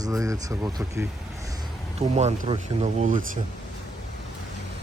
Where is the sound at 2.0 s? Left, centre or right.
Right.